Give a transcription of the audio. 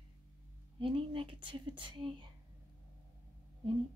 Any negativity, any